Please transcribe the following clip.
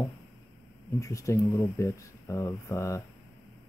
Interesting little bit of